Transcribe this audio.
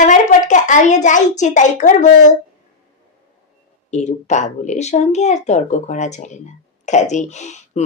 আমার পটকা, আমিও যা ইচ্ছে তাই করব। এরূপ পাগলের সঙ্গে আর তর্ক করা চলে না। কাজেই।